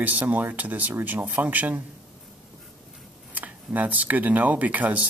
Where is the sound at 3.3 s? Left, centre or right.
Right.